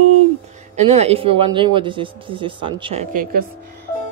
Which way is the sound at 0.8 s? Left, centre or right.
Centre.